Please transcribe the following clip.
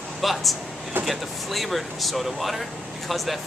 But if you get the flavored soda water, because that